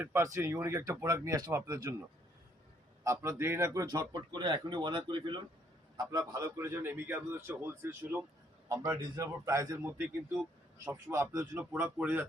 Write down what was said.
100% unique একটা product নিয়ে আসলাম আপনাদের জন্য। আপনারা দেরি না করে ঝটপট করে এখনই অর্ডার করে ফেলুন। আপনারা ভালো করে জানেন, এমিকা হচ্ছে হোলসেল শোরুম। আমরা রিজনেবল প্রাইসের মধ্যে কিন্তু সবসময় আপনাদের জন্য প্রোডাক্ট করে যাচ্ছি।